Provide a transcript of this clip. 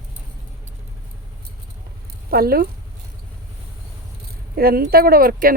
పళ్ళు ఇదంతా కూడా వర్కే.